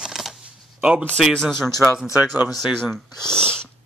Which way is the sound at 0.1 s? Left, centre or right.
Centre.